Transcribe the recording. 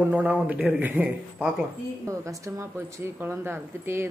ஒன்று ஒன்றா வந்துட்டே இருக்கு, பார்க்கலாம். கஷ்டமாக போச்சு, குழந்தை அழுதுட்டே.